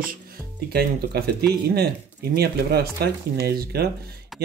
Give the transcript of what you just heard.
Τι κάνει το κάθε τι. Είναι η μία πλευρά στα κινέζικα, η